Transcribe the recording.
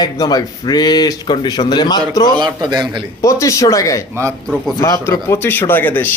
একদম ভাই fresh condition, তাহলে মাত্র কালারটা দেখেন খালি। 2500 টাকায়। মাত্র 2500। মাত্র 2500 টাকা। দেশ।